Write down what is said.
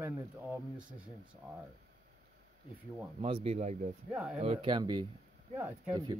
Independent all musicians are, if you want. Must be like that. Yeah, and or it can be. Yeah, it can be.